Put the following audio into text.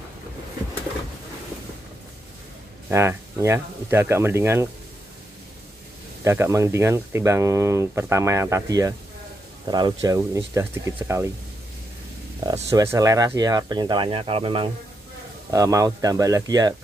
Nah, ini ya udah agak mendingan ketimbang pertama yang tadi ya, terlalu jauh. Ini sudah sedikit sekali. Sesuai selera sih ya penyetelannya. Kalau memang mau ditambah lagi ya.